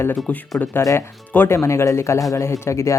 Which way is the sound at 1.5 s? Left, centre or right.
Left.